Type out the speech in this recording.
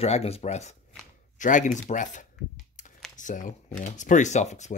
Dragon's Breath. Dragon's Breath. So, yeah, it's pretty self-explanatory.